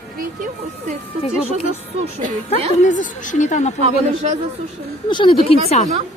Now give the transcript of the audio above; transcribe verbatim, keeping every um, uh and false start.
Квітів ось цих, то ті, що засушують, ні? Так, вони засушені там наполовину. А вони вже засушені. Ну, ще не до кінця. Яка ціна?